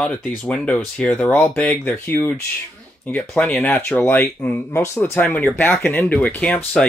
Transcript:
At these windows here, they're all big, they're huge. You get plenty of natural light, and most of the time when you're backing into a campsite,